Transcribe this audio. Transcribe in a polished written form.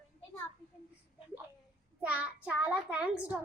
వెంటనే ఆపరేషన్కి సిద్ధం చేయాలి. చాలా thanks.